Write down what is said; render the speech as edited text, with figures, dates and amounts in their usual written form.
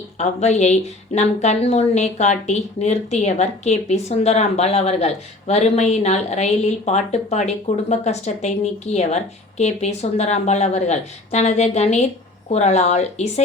ஔவையை நம் கண் முன்னே காட்டி நிறுத்தியவர் கே.பி. சுந்தராம்பாள் அவர்கள். வறுமையினால் ரயிலில் பாட்டுப்பாடி குடும்ப கஷ்டத்தை நீக்கியவர் கே.பி. சுந்தராம்பாள் அவர்கள். தனது கணீர் குரலால் இசை.